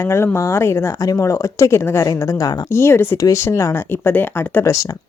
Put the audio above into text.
മാറിയിരുന്ന് അനുമോൾ ഒറ്റയ്ക്കിരുന്ന് കരയുന്നതും കാണാം. ഈ ഒരു സിറ്റുവേഷനിലാണ് ഇപ്പതേ അടുത്ത പ്രശ്നം.